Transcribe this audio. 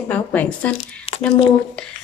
Báo Vãng Sanh. Nam mô.